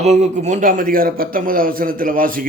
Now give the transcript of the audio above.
ஆபகூக்கு 3ஆம் அதிகாரம் 19 வசனத்தில் வாசிக்கிறோம்.